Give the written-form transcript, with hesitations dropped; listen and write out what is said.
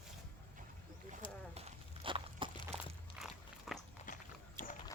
สวัสดีค่ะ